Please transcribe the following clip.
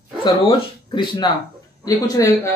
सरोज कृष्णा। ये कुछ।